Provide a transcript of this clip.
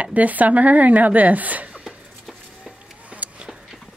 This summer, and now this.